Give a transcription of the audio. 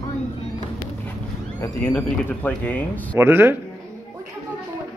At the end of it, you get to play games. What is it? We have a board.